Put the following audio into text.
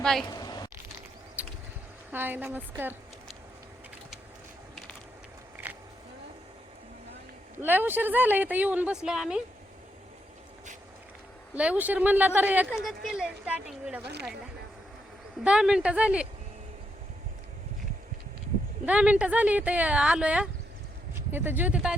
Bye. हाय, नमस्कार. लय उशीर झाला इथं येऊन बसलोय आम्ही. लय उशीर म्हणला तर एक संगत केलंय स्टार्टिंग व्हिडिओ बनवायला. 10 मिनिटं झाली, 10 मिनिटं झाली इथं आलो या. इथं ज्योती.